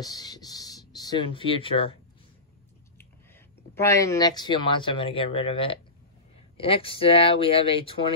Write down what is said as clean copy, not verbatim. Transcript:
Soon future. Probably in the next few months I'm going to get rid of it. Next to that, we have a